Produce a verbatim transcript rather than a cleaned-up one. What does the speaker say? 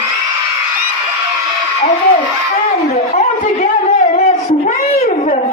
Okay, and all together, let's wave!